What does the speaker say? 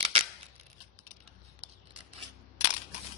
(no speech)